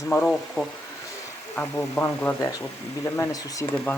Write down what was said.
Марокко або Бангладеш. От біля мене сусіди.